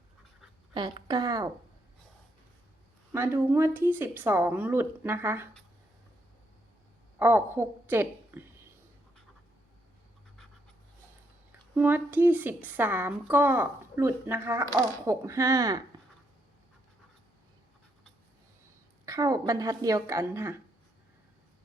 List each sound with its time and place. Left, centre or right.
0.7 s a woman's voice: centre
3.1 s a woman's voice: centre
7.2 s a woman's voice: centre
11.7 s a woman's voice: centre
19.0 s a woman's voice: centre